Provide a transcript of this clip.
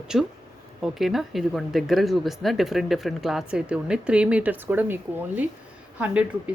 ఓకేనా? ఇదిగోండి, దగ్గరకు చూపిస్తున్నా. Different different clothes అయితే ఉన్నాయి. 3 మీటర్స్ కూడా మీకు ఓన్లీ 100 రూపీస్.